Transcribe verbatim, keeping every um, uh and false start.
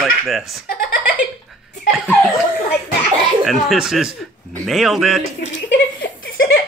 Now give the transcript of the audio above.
Like this. Like that. And this is Nailed It.